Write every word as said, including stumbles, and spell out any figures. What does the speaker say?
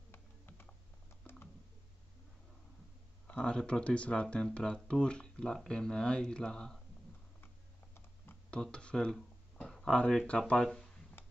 Are protecție la temperaturi, la E M I, la tot felul. Are capacitate.